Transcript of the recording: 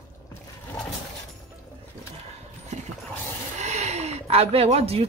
I bet, what do you